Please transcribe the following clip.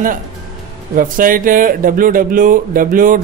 Website www.